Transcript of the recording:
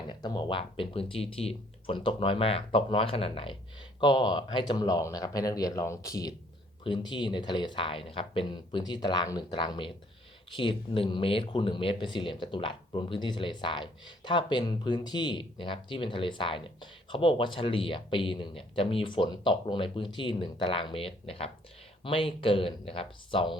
เนี่ยต้องบอกว่าเป็นพื้นที่ที่ฝนตกน้อยมาก ตกน้อยขนาดไหน ก็ให้จำลองนะครับให้นักเรียนลองขีดพื้นที่ในทะเลทรายนะครับเป็นพื้นที่ตาราง 1 ตารางเมตร ขีด 1 เมตรคูณ1เมตรเป็นสี่เหลี่ยมจัตุรัสบนพื้นที่ทะเลทราย ถ้าเป็นพื้นที่นะครับที่เป็นทะเลทรายเนี่ยเขาบอกว่าเฉลี่ยปีหนึ่งเนี่ยจะมีฝนตกลงในพื้นที่ 1 ตารางเมตรนะครับไม่เกินนะครับ